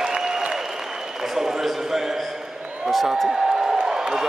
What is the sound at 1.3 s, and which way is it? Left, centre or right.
Speech, centre.